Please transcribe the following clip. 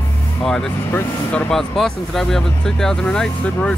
Hi, this is Chris from Total Parts Plus, and today we have a 2008 Subaru